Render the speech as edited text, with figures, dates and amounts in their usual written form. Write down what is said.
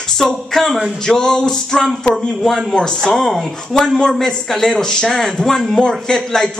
So come on, Joe, strum for me one more song, one more Mescalero chant, one more headlight.